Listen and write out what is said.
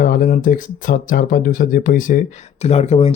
आल्यानंतर एक 4-5 दिवसात जे पैसे ते लाडक्या बहीण.